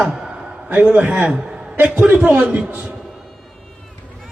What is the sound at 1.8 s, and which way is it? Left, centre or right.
Speech, right.